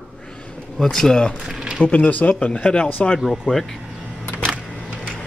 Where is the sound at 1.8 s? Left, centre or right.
Left.